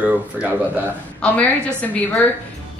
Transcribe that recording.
True, forgot about that. I'll marry Justin Bieber.